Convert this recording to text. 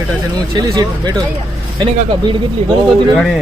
બેઠા છે અને હું છેલ્લી સીટમાં બેઠો છું. એને કાકા, ભીડ કેટલી? ઘણી બધી. ઘણી.